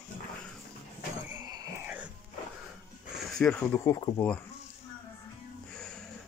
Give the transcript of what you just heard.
Сверху духовка была.